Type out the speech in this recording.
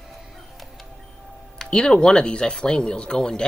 Either one of these, I Flame Wheel's going down.